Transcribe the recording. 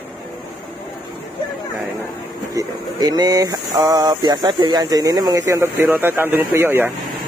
Nah, ini biasa Dewi Anjani ini mengisi untuk di rute Tanjung Priok ya.